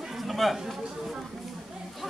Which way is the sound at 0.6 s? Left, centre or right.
Centre.